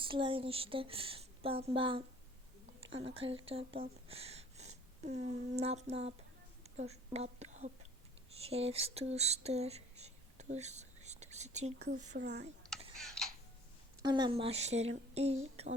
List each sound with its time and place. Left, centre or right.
0.0 s a woman's voice: centre
8.4 s a sound: right
12.1 s speech: right
13.0 s tick-tock: centre
14.0 s speech: centre